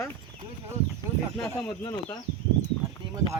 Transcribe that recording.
इथनं असा मधनं नव्हता. अरे ते मग.